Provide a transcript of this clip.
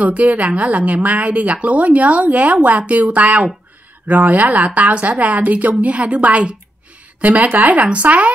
Người kia rằng là ngày mai đi gặt lúa nhớ ghé qua kêu tao, rồi là tao sẽ ra đi chung với hai đứa bay. Thì mẹ kể rằng sáng.